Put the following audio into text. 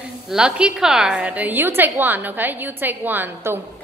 Lucky card. You take one, okay? You take one. Tùng.